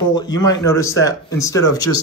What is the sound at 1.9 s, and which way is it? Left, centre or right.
Speech, left.